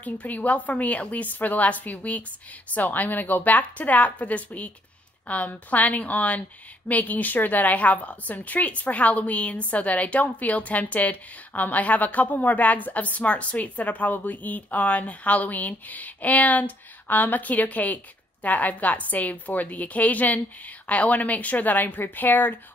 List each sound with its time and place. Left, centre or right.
0.0 s a woman's voice: left